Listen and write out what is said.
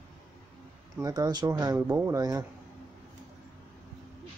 Nó có số 24 ở đây ha.